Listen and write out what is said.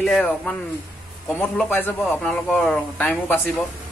অকণমান কমত হ'লেও পাই যাব, আপোনালোকৰ টাইমো বাচিব।